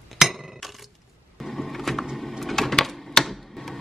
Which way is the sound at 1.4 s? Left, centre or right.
Centre.